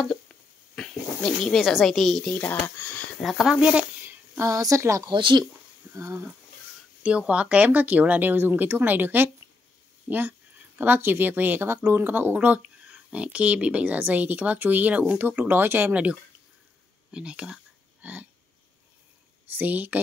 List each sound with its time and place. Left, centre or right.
0.7 s snake: centre
1.6 s a woman's voice: centre
2.2 s speech: left
3.2 s speech: centre
3.4 s speech: centre
4.5 s speech: right
7.0 s speech: right
15.9 s speech: right
18.0 s burping: right
19.5 s speech: right